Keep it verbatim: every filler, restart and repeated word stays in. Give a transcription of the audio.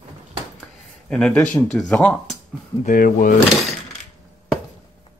In addition to that, there was